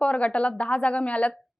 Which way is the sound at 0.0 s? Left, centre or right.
Left.